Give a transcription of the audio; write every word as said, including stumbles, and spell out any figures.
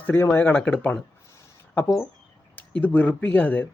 ശാസ്ത്രീയമായ കണക്കെടുപ്പാണ്. അപ്പോൾ ഇത് വെറുപ്പിക്കാതെ.